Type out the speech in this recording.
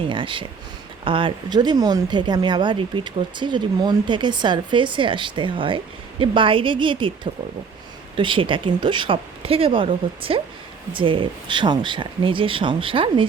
নিয়ে আসে। আর যদি মন থেকে, আমি আবার রিপিট করছি, যদি মন থেকে সারফেসে আসতে হয় যে বাইরে গিয়ে তীর্থ করব, তো সেটা কিন্তু সব থেকে বড় হচ্ছে যে সংসার, নিজের সংসার।